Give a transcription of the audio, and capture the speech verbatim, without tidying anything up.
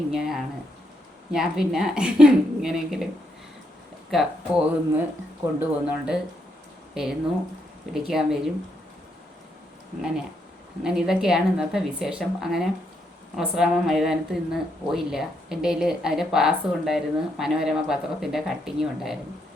ഇങ്ങനെയാണ്. ഞാൻ പിന്നെ ഇങ്ങനെയെങ്കിലും ഒക്കെ പോകുന്നു, കൊണ്ടുപോകുന്നുണ്ട്, വരുന്നു, വിളിക്കാൻ വരും. അങ്ങനെ അങ്ങനെ ഇതൊക്കെയാണ് ഇന്നത്തെ വിശേഷം. അങ്ങനെ ആശ്രാമ മൈതാനത്ത് ഇന്ന് പോയില്ല. എന്റെ കയ്യിൽ അതിന്റെ പാസും ഉണ്ടായിരുന്നു, മനോരമ പത്രത്തിന്റെ കട്ടിങ്ങും ഉണ്ടായിരുന്നു.